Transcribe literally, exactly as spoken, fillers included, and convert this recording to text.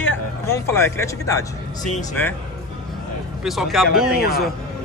Vamos falar, é criatividade. Sim, sim. Né? O pessoal que abusa.